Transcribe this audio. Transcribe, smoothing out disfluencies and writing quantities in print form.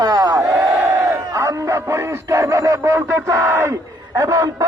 আমরা পরিষ্কারভাবে বলতে চাই এবং।